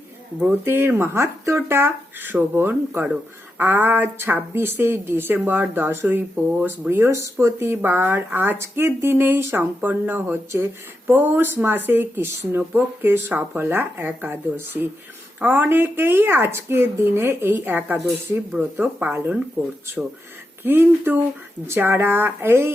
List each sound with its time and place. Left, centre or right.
0.6 s speech: right
6.9 s speech: right
10.5 s speech: right
11.1 s speech: right
20.7 s speech: right